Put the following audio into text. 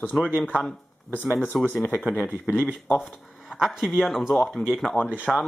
+0 geben kann. Bis zum Ende des Zuges. Den Effekt könnt ihr natürlich beliebig oft aktivieren, um so auch dem Gegner ordentlich Schaden